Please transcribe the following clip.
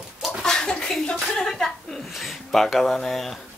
お、あ、に怒られた。バカだね。